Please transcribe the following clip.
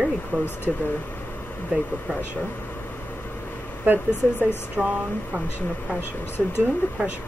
Very close to the vapor pressure. But this is a strong function of pressure. So doing the pressure